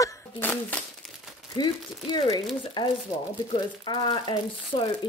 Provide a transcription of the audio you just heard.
These hooped earrings as well, because I am so